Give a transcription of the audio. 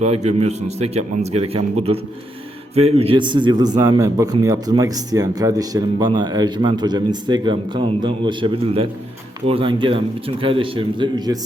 Gömüyorsunuz. Tek yapmanız gereken budur. Ve ücretsiz yıldızname bakımı yaptırmak isteyen kardeşlerim bana Ercüment Hocam Instagram kanalından ulaşabilirler. Oradan gelen bütün kardeşlerimize ücretsiz